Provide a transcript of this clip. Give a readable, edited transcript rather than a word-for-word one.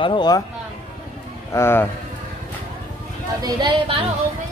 Bán hộ á? À. Để đây bán hộ ông ấy.